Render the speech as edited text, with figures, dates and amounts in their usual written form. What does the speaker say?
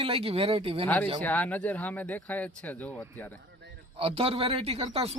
લાગી વેરાયટી? સારી છે, આ નજર સામે દેખાય જ છે, જો અત્યારે. અધર વેરાયટી કરતા શું?